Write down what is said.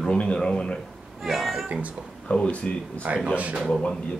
Roaming around one, right? Yeah, I think so. How old is he? He's quite young, I'm not sure. About 1 year.